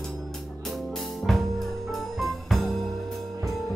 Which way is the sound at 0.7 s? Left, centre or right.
Centre.